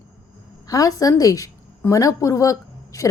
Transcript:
हा संदेश मनपूर्वक.